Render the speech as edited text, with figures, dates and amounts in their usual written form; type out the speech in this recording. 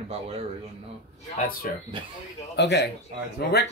About whatever you want to know. That's true. Okay. All right, Rick.